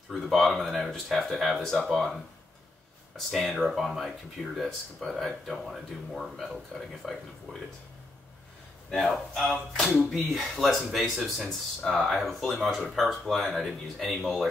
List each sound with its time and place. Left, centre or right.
0.2 s speech: centre
3.3 s speech: centre
9.1 s speech: centre
9.8 s speech: centre
10.1 s speech: centre